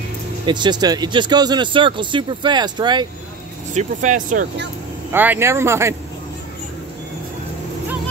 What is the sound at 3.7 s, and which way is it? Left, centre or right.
Speech, right.